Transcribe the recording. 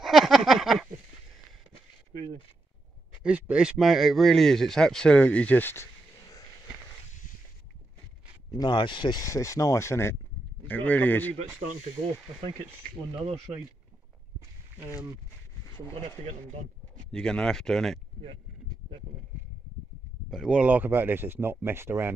Crazy. It's mate, it really is. It's absolutely just no. It's nice, isn't it? It really is. A wee bit starting to go. I think it's on the other side. So I'm going to have to get them done. You're going to have to, innit? Yeah, definitely. But what I like about this, it's not messed around.